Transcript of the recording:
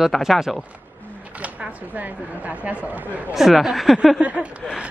打下手。有大厨在，只能打下手了。是啊。